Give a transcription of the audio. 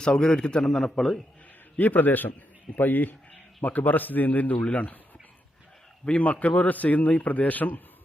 സൗകര്യം ഒരുക്കി തരണം പറഞ്ഞപ്പോൾ ഈ പ്രദേശം ഇപ്പോൾ ഈ മക്ബറ സ്ഥിതി ചെയ്യുന്നതിന്റെ ഉള്ളിലാണ്. അപ്പോൾ ഈ മക്ബറ ചെയ്യുന്ന ഈ പ്രദേശം